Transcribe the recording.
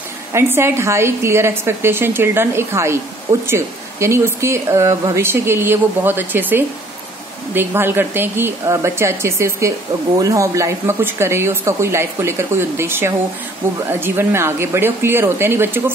And set high clear expectation children, एक high उच्च यानी उसके भविष्य के लिए वो बहुत अच्छे से देखभाल करते हैं कि बच्चा अच्छे से उसके गोल हो, लाइफ में कुछ करे, उसका कोई लाइफ को लेकर कोई उद्देश्य हो, वो जीवन में आगे बढ़े और क्लियर होते हैं, यानी बच्चे को।